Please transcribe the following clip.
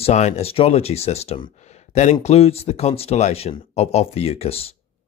Sign astrology system that includes the constellation of Ophiuchus.